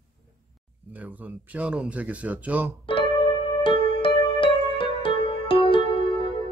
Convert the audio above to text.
네, 우선 피아노 음색이 쓰였죠.